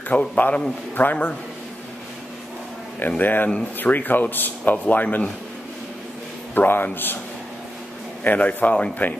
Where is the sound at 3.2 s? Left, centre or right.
Left.